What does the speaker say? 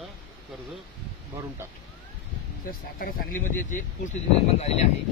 कर्ज भरून टाकलं. सर, सातारा सांगलीमध्ये जे पूरस्थिती निर्माण झालेली आहे.